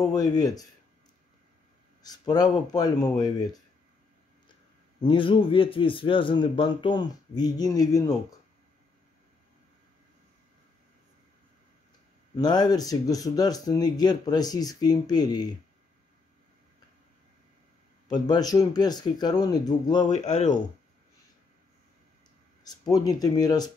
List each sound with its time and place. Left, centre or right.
0.0 s speech: centre
2.0 s speech: centre
5.0 s a man's voice: left
12.4 s speech: centre
18.0 s speech: centre
20.2 s speech: left
22.6 s speech: centre